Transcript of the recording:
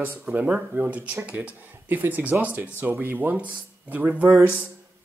Remember, we want to check it if it's exhausted. So we want the reverse.